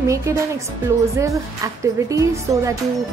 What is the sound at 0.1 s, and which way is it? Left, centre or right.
Music, centre.